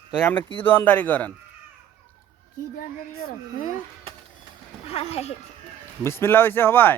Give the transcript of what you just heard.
তো আপনি কি দোকানদারি করেন? কি দোকানদারি করো? বিসমিল্লাহ হয়েছে হবাই।